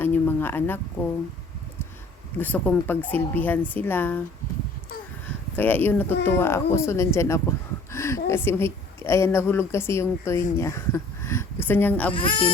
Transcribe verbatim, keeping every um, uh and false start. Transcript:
Yung mga anak ko. Gusto kong pagsilbihan sila. Kaya yun, natutuwa ako. So, nandyan ako. Kasi may, ayan, nahulog kasi yung toy niya. Gusto niyang abutin.